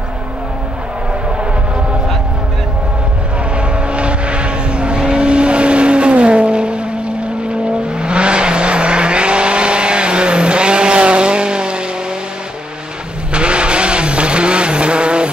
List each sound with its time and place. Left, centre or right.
3.5 s vehicle: right
13.3 s vehicle: right